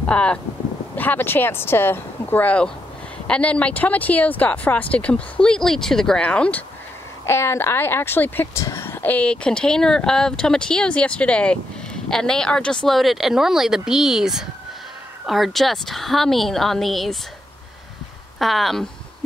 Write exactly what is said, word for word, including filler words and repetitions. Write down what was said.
uh, have a chance to grow. And then my tomatillos got frosted completely to the ground. And I actually picked a container of tomatillos yesterday, and they are just loaded. And normally the bees are just humming on these. Um,